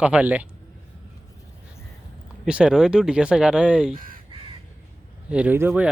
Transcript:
কপালে। পিছে রোদ উঠে গেছে গারে, এই রোদ বই।